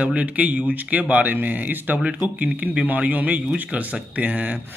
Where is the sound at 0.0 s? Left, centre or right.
Right.